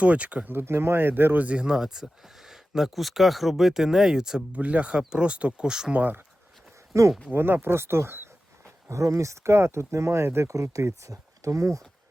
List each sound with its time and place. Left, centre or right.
0.0 s speech: right
0.5 s speech: right
1.5 s speech: centre
4.5 s speech: right
5.9 s speech: right
6.9 s speech: right
7.3 s speech: right
8.9 s speech: right
10.5 s speech: right